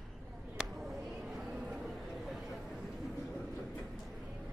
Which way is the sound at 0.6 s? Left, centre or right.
Centre.